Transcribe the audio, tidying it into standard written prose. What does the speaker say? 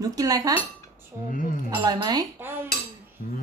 หนูกินอะไรคะ อร่อยไหม